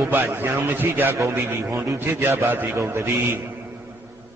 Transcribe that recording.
ပါ ရန်မရှိကြကုန်သည် hontu ဖြစ်ကြပါစေကုန်သတည်း။